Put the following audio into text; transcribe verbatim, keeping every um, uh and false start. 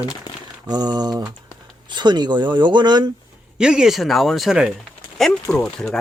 어, 선이고요. 요거는 여기에서 나온 선을 앰프로 들어가.